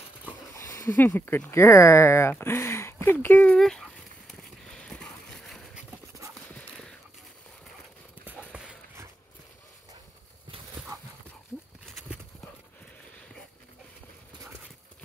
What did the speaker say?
Good girl. Good girl.